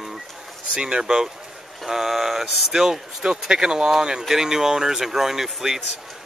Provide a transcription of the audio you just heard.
Seen their boat. Still ticking along and getting new owners and growing new fleets.